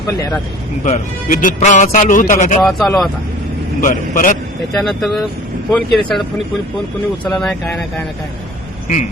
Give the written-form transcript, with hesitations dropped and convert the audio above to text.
पडल्या रात्री. बरं, विद्युत प्रवाह चालू होता का त्यात? प्रवाह चालू होता. बरं, परत? त्याच्यानंतर फोन केले सगळं, फोन कोणी उचलला नाही, काय नाही, काय नाही, काय नाही.